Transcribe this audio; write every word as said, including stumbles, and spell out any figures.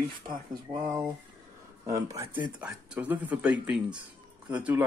Beef pack as well. Um, but I did, I, I was looking for baked beans because I do like.